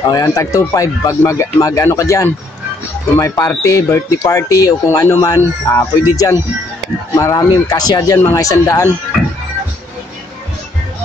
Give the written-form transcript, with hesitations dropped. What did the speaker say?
O yan, tag 2.5 pag mag ano ka dyan. Kung may party, birthday party o kung ano man, pwede dyan. Marami kasya dyan, mga 100.